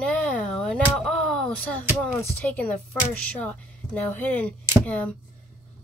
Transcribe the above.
Now, oh, Seth Rollins taking the first shot, now hitting him.